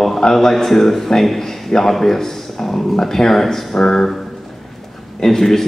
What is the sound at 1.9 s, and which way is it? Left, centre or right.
A man's voice, centre.